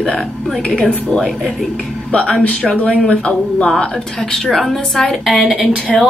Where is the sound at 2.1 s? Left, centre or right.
Left.